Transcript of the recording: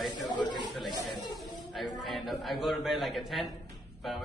I still go to sleep till like 10. I go to bed like at 10, but I'm